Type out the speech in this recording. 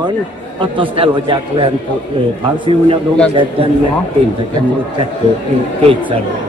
Van, hát azt eladják lent a pánziónyadon, kedden, meg pénteken, kétszer van.